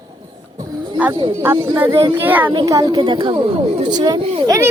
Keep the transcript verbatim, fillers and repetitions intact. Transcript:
আপনাদেরকে আমি কালকে দেখাবো, বুঝলেন?